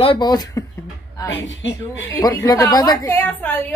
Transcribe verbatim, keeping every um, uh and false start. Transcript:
Lado y para otro. Ay, Por lo que pasa que ella salió.